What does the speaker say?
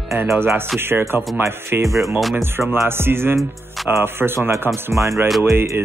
And I was asked to share a couple of my favorite moments from last season. First one that comes to mind right away is